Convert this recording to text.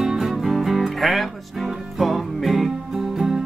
Have a for me.